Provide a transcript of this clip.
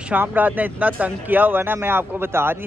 शाम रात ने इतना तंग किया हुआ ना, मैं आपको बता नहीं।